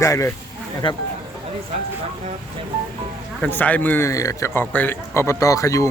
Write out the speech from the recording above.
ได้เลยนะครับ ทางซ้ายมือจะออกไปอบตขยูง.